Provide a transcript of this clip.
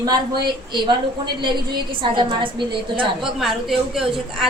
બીમાર હોય એવા લોકોને જ લેવી જોઈએ કે સાજા માણસ બી લે તો ચાલે? લગભગ મારું તો એવું કેવું છે કે આ.